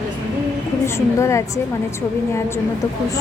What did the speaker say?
খুবই সুন্দর আছে, মানে ছবি নেওয়ার জন্য তো খুব।